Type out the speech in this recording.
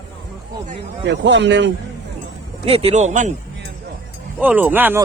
เนี่ยโคมหนึ่ง นี่ติลูกมัน โอ้ ลูกงามเนาะ